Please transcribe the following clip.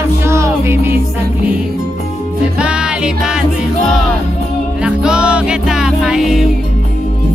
לחשוב אם מסתכלים, ובא לי בזריחות לחגוג את החיים.